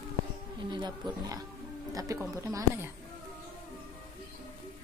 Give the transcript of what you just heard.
Ini dapurnya. Tapi kompornya mana ya?